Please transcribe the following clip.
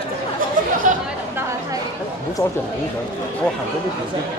但係唔好阻住人影相，我行咗呢邊先。